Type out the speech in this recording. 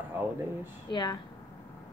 Holiday-ish? Yeah.